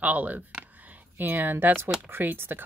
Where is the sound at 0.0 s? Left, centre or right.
Right.